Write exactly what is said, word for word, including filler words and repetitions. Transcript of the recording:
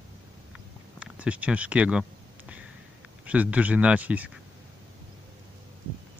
Coś ciężkiego. Przez duży nacisk.